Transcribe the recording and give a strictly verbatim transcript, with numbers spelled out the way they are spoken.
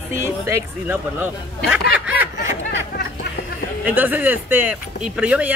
Sí, sexy, no, pues no. Entonces, este, y pero yo veía